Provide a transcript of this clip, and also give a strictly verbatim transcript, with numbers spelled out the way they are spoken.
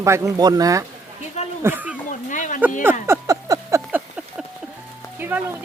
ไปข้างบนนะฮะ คิดว่าลุงจะปิดหมดไงวันนี้อะ คิดว่าลุง